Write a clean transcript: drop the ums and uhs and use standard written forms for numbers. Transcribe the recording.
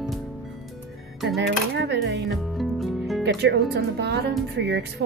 And there we have it. I got your oats on the bottom for your